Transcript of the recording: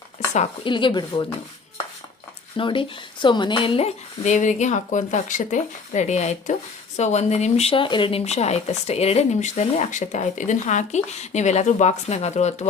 ಸಾಕು, ಇಲ್ಲಿಗೆ ಬಿಡ್ಬೋದು ನೀವು. ನೋಡಿ, ಸೊ ಮನೆಯಲ್ಲೇ ದೇವರಿಗೆ ಹಾಕುವಂಥ ಅಕ್ಷತೆ ರೆಡಿ ಆಯಿತು. ಸೊ 1 ನಿಮಿಷ 2 ನಿಮಿಷ ಆಯ್ತು ಅಷ್ಟೇ, 2 ನಿಮಿಷದಲ್ಲೇ ಅಕ್ಷತೆ ಆಯಿತು. ಇದನ್ನು ಹಾಕಿ ನೀವೆಲ್ಲಾದರೂ ಬಾಕ್ಸ್ನಾಗಾದರೂ ಅಥವಾ.